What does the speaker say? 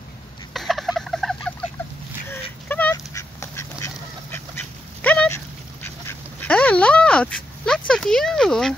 Come on. Come on. Oh, lots. Lots of you.